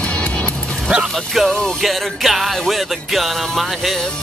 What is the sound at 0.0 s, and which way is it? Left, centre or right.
Music, centre.